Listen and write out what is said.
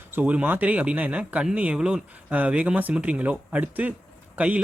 So ஒரு மாத்திரை அப்படின்னா என்ன? கண்ணு எவ்வளோ வேகமாக சிமிட்டுறீங்களோ, அடுத்து கையில்.